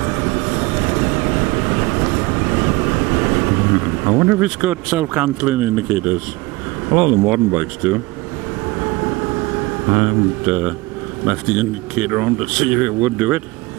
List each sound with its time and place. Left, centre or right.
0.0 s vehicle: right
7.0 s speech: right
9.8 s speech: right